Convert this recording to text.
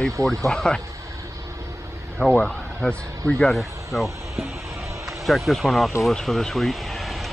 8:45. Oh well, we got it. So check this one off the list for this week.